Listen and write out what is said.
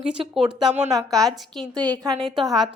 কিছু করতামও না কাজ, কিন্তু এখানে তো হাত।